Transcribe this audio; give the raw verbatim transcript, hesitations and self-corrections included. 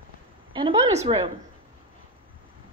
And a bonus room.